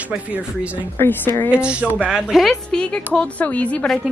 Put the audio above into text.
My feet are freezing. Are you serious? It's so bad. Like, his feet get cold so easy, but I think